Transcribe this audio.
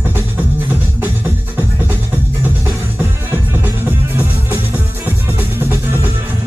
(no speech)